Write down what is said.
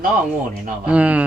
น้องูนี่เนาะว่า